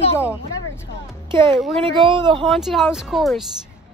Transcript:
Go. Whatever it's called. Okay, we're going to go the haunted house course.